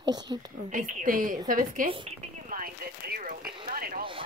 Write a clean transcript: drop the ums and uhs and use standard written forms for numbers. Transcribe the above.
I can't. ¿Sabes qué?